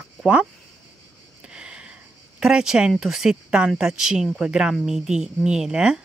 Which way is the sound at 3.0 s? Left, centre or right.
Centre.